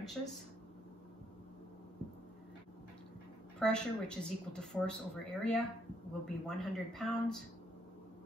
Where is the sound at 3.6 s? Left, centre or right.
Centre.